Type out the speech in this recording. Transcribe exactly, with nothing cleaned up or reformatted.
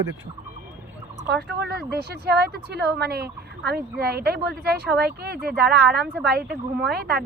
দেখছো? কষ্ট করলো দেশের সেবাই তো ছিল। মানে আমি এটাই বলতে চাই সবাইকে যে যারা আরামসে বাড়িতে ঘুমোয় তার।